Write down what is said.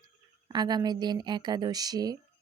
আগামী দিন একাদশী।